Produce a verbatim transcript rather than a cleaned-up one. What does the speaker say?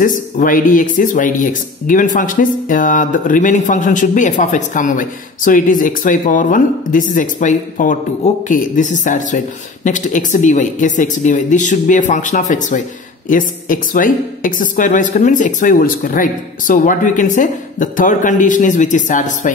Is y dx is y dx. Given function is uh, the remaining function should be f of x comma y. So it is xy power one, this is xy power two. Okay, this is satisfied. Next x dy, yes, x dy. This should be a function of xy. Yes, xy, x square y square means xy whole square, right? So what we can say, the third condition is which is satisfying.